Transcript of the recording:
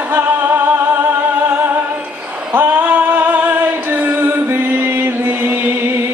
Heart, I do believe.